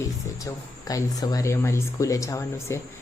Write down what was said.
છે. જો, કાલ સવારે અમારી સ્કૂલે જવાનું છે.